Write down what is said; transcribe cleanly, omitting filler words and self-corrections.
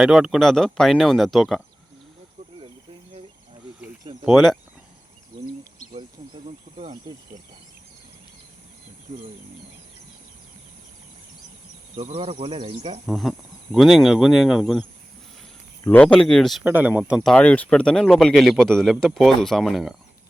Tight పట్టుకుంటే అదో పైనే ఉంది ఆ తోక. పోలే. గొలుసు ఎంత గుంజుకుంటుందో అంత ఇచ్చి పెడతా. లోపల వరకు పోలేదా ఇంకా? గుంజ ఇంకా గుంజ, ఏం కాదు గుంజ. లోపలికి ఇడిచిపెట్టాలి మొత్తం. తాడు ఇడిచిపెడితేనే లోపలికి వెళ్ళిపోతుంది, లేకపోతే పోదు సామాన్యంగా.